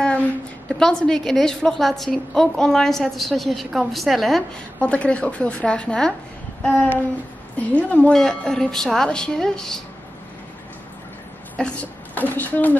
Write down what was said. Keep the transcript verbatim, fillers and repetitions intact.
Um, de planten die ik in deze vlog laat zien ook online zetten, zodat je ze kan bestellen. Want daar kreeg ik ook veel vragen naar. Um, hele mooie rhipsalisjes. Echt verschillende.